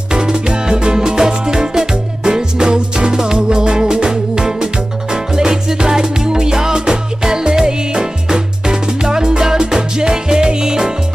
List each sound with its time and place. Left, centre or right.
0.1 s music: right